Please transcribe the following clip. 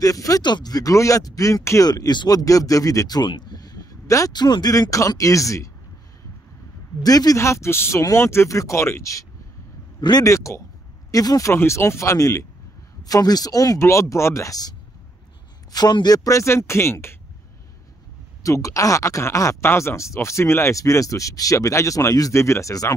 The fate of the Goliath being killed is what gave David the throne. That throne didn't come easy. David had to surmount every courage, ridicule, even from his own family, from his own blood brothers, from the present king. I have thousands of similar experience to share, but I just want to use David as an example.